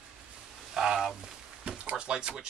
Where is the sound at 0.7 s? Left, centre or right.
Centre.